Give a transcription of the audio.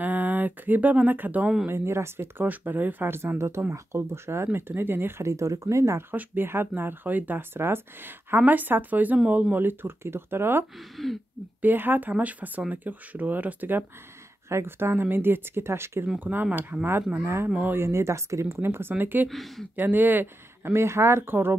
Ки ба мана кадом, яъне расцветкаош барои фарзандото маъқул бошад, метавонед, яъне харидорӣ кунед. Нархош беҳад нархҳои дастрас, ҳамаш 100% мол, моли туркӣ, духтаро, беҳад ҳамаш фасонаки хушрӯ. Рости гап, хай гуфтан, ҳамин детский ташкил мекунам, марҳамат, мана мо яъне дастгирӣ мекунем касоне ки яъне ҳамин ҳар корро.